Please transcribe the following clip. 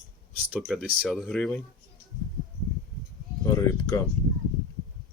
150 гривень. Рибка.